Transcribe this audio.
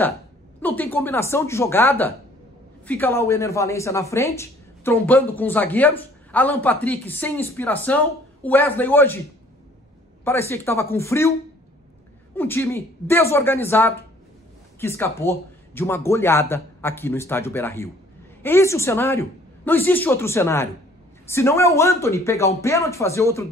Não tem combinação de jogada. Fica lá o Enner Valencia na frente, trombando com os zagueiros. Alan Patrick sem inspiração. O Wesley hoje parecia que estava com frio. Um time desorganizado que escapou de uma goleada aqui no Estádio Beira-Rio. É esse o cenário. Não existe outro cenário. Se não é o Antony pegar um pênalti, fazer outro.